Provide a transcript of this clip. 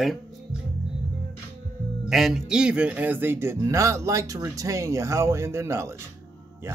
And even as they did not like to retain Yahweh in their knowledge,